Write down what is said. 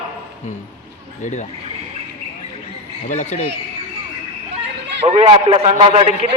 Ready राहा बाबा, लक्ष ठेव. बघूया आपल्या संघासाठी किती.